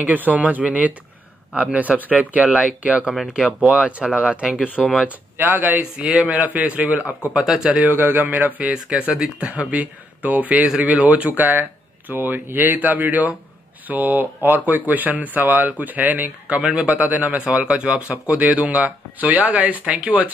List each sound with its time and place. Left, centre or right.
0.0 s speech: right
3.6 s speech: centre
4.8 s speech: centre
5.8 s speech: right
6.4 s speech: right
7.3 s speech: centre
7.9 s speech: right
8.7 s speech: right
16.6 s speech: centre
16.9 s speech: right